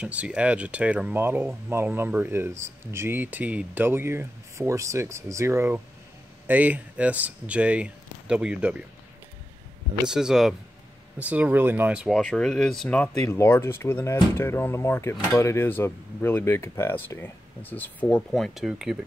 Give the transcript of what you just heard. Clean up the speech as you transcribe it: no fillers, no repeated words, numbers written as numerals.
Agitator model. Model number is GTW460ASJWW. And this is a really nice washer. It is not the largest with an agitator on the market, but it is a really big capacity. This is 4.2 cubic